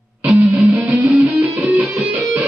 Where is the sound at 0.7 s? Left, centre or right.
Right.